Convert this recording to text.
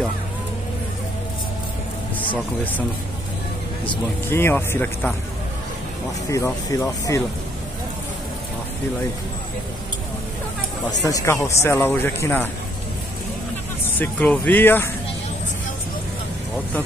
Ó. Só conversando nos banquinhos, ó a fila que tá. Ó a fila, ó a fila, ó a fila. Ó a fila aí. Bastante carrossela hoje aqui na ciclovia. Ó o tanto.